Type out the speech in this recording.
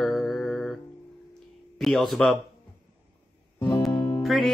Beelzebub. Pretty.